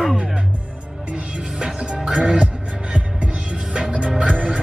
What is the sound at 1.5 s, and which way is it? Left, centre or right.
Music, right.